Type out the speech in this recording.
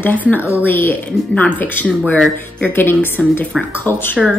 Definitely nonfiction where you're getting some different culture.